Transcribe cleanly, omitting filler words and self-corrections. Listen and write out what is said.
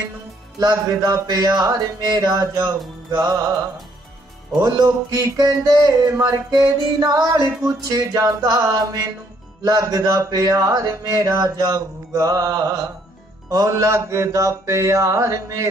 مینوں لگدا پیار میرا جاؤ گا۔ اوہ لوکی کہندے مر کے نی نال کچھ جاندا، مینوں لگدا پیار میرا جاؤ گا۔ اوہ لگدا پیار میرا۔